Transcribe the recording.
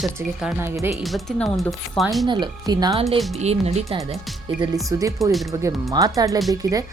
ಚರ್ಚೆಗೆ ಕಾರಣ ಆಗಿದೆ. ಇವತ್ತಿನ ಒಂದು ಫೈನಲ್ ಫಿನಾಲೆ ಏನು ನಡೀತಾ ಇದೆ, ಇದರಲ್ಲಿ ಸುದೀಪ್ ಅವರು ಇದ್ರ ಬಗ್ಗೆ ಮಾತಾಡಲೇಬೇಕಿದೆ.